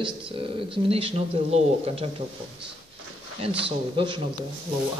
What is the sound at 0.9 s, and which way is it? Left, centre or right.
Speech, right.